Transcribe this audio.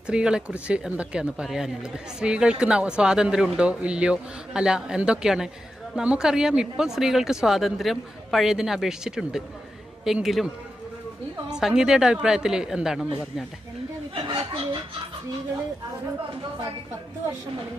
സ്ത്രീകളെക്കുറിച്ച് എന്തൊക്കെയാണ് പറയാനുള്ളത്? സ്ത്രീകൾക്ക് സ്വാതന്ത്ര്യമുണ്ടോ ഇല്ലയോ, അല്ല എന്തൊക്കെയാണ്? നമുക്കറിയാം ഇപ്പം സ്ത്രീകൾക്ക് സ്വാതന്ത്ര്യം പഴയതിനെ അപേക്ഷിച്ചിട്ടുണ്ട്. എങ്കിലും സംഗീതയുടെ അഭിപ്രായത്തിൽ എന്താണെന്ന് പറഞ്ഞാട്ടെ. എന്റെ അഭിപ്രായത്തിൽ സ്ത്രീകൾ ഒരു 10 വർഷം അല്ലെങ്കിൽ